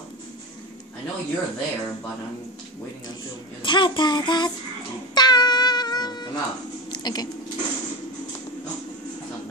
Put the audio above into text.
I know you're there, but I'm waiting until you Ta ta ta ta. Come out. Okay. Oh, that's not.